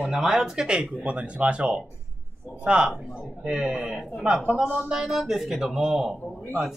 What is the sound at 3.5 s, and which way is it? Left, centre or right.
Speech, centre.